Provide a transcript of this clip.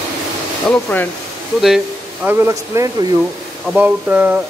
Hello friend, today I will explain to you about